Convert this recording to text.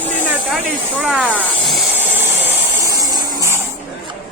ટાડી soda.